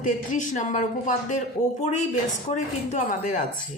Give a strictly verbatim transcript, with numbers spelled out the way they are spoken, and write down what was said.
তেত্রিশ নাম্বার উপপাদ্যের ওপরেই বেস করে কিন্তু আমাদের আছে।